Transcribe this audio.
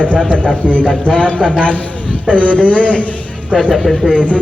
พระประจำปีกันพร้อมกันนั้นปีนี้ก็จะเป็นปีที่